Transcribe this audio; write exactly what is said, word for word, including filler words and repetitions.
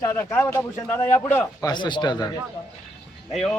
हजार. काय म्हणता भूषण दादा, या पुढं. पासष्ट हजार. नाही हो.